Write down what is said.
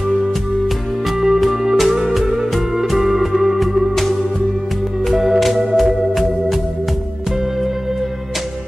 (no speech)